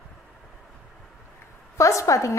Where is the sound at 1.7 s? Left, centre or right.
Left.